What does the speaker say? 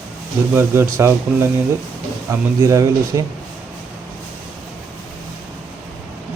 દરબારગઢ સાવરકુંડલાની અંદર આ મંદિર આવેલું છે.